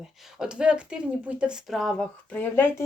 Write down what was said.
От ви активні будьте в справах, проявляйте.